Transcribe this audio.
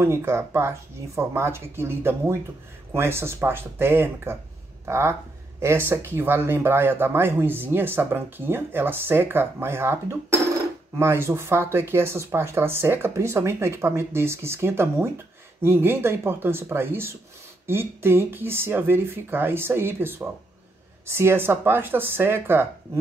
Parte de informática que lida muito com essas pastas térmicas, tá? Essa aqui, vale lembrar, é a da mais ruinzinha, essa branquinha, ela seca mais rápido, mas o fato é que essas pastas, ela seca, principalmente no equipamento desse que esquenta muito, ninguém dá importância para isso e tem que se verificar isso aí, pessoal. Se essa pasta seca